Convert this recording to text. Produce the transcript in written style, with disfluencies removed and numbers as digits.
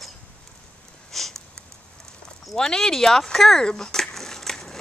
180 off curb.